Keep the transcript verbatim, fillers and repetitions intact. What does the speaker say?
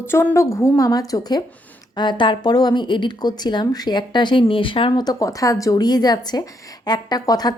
প্রচণ্ড ঘুম আমার চোখে, তারপরেও আমি এডিট করছিলাম। সে একটা সেই নেশার মতো কথা জড়িয়ে যাচ্ছে, একটা কথা।